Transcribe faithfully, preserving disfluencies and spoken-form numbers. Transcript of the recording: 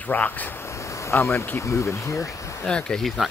Rocks. I'm gonna keep moving here. Okay, he's not.